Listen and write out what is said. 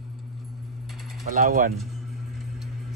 Palawan.